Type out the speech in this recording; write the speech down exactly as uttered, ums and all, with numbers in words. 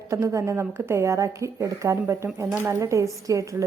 പെട്ടെന്ന് തന്നെ നമുക്ക് തയ്യാറാക്കി എടുക്കാനും പറ്റും. എന്നാൽ നല്ല ടേസ്റ്റി ആയിട്ടുള്ള.